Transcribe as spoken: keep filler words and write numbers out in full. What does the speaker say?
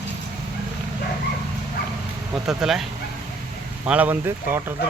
மொத்தத்தில் மழை வந்து தோட்டத்தில்.